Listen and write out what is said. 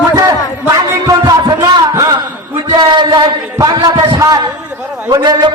ওই যে মানিকগঞ্জ আছে না, ওই যে বাংলাদেশ হাট, ওনে।